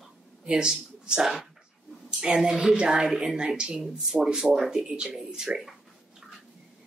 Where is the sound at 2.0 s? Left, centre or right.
Centre.